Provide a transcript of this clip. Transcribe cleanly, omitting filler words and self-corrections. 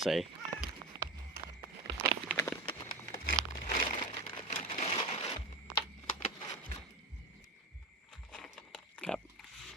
ใส ครับ